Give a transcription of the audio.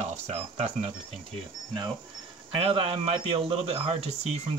So that's another thing to note. I know that it might be a little bit hard to see from